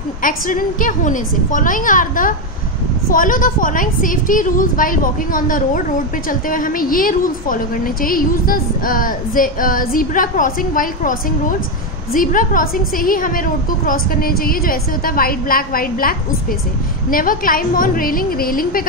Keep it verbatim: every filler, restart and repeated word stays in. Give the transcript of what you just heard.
Accident के होने से। Following are the follow the following safety rules while walking on the road. Road पे चलते हुए हमें ये रूल्स फॉलो करने चाहिए। Use the zebra crossing while crossing roads. Zebra crossing से ही हमें रोड को क्रॉस करने चाहिए, जो ऐसे होता है white black white black, उस पे से। Never climb on railing, railing पे।